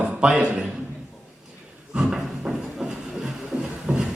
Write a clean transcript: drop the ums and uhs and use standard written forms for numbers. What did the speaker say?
Поехали.